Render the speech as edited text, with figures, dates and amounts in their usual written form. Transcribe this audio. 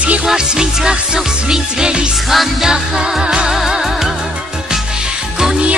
გიყვარს, ვინც გახსოვს, ვინც გელის ხანდახან. გონია.